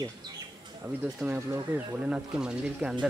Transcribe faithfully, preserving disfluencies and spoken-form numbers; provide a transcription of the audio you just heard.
अभी दोस्तों मैं आप लोगों को भोलेनाथ के मंदिर के अंदर।